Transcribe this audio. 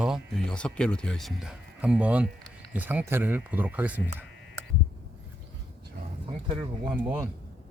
6개로 되어 있습니다. 한번 이 상태를 보도록 하겠습니다. 자, 상태를 보고 한번.